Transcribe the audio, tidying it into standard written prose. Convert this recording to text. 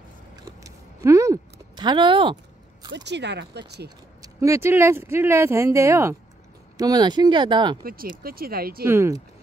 달아요. 끝이 달아, 끝이. 이게 찔레 되는데요. 어머나, 신기하다. 그치, 끝이 달지?